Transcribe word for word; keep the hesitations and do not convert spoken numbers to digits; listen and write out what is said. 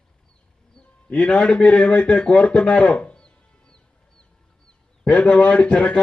ఈనాడు మీరు ఏవైతే కోరుతున్నారో పేదవాడి చిరక.